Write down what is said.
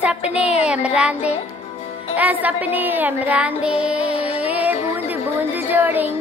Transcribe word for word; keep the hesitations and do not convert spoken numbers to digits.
सपने अमरांदे, सपने अमरांदे, बूंद बूंद जोड़ेंगे।